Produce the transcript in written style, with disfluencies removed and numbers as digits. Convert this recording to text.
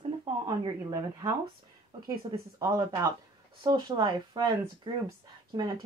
It's going to fall on your 11th house. Okay, so this is all about social life, friends, groups, humanitarian.